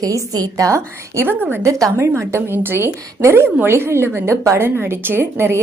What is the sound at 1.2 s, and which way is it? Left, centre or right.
Speech, right.